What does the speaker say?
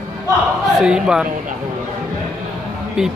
ស៊ីបាទ។